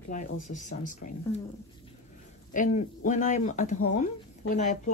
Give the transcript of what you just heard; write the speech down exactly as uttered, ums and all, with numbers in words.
Apply also sunscreen. Mm. And when I'm at home, when I apply.